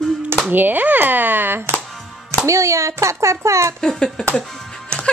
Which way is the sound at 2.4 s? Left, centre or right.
Right.